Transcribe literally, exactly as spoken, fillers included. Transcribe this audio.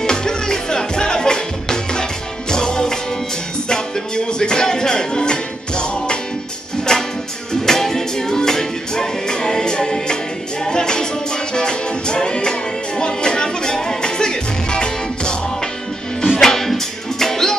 Can I use that? Tell that for me. Don't stop the music. Your turn. Don't stop the music. Make it play. Thank you so much. One more time for me. Sing it. Don't stop the music.